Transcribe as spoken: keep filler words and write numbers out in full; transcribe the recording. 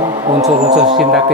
Unsur-unsur sintetis.